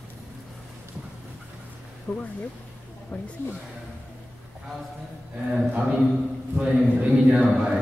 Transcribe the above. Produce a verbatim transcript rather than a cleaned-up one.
Who are you? What are you singing? Kyle Smith, and I'll be playing Lay Me Down by.